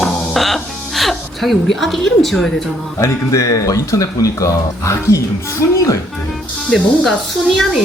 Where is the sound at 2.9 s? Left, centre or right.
Left.